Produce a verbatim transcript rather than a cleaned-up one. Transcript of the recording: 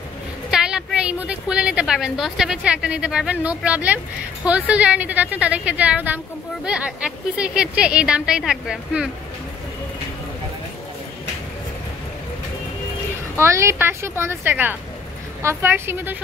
চাইলে আপনারা এই মধ্যে খুলে নিতে পারবেন, দশটা বেছে একটা নিতে পারবেন, no problem. Wholesale যারা নিতে চাচ্ছেন তাদের ক্ষেত্রে আরো দাম কম পড়বে, আর এক পিসের ক্ষেত্রে এই দামটাই থাকবে। হুম, অনলি পাঁচশো পঞ্চাশ টাকা, অফার সীমিত।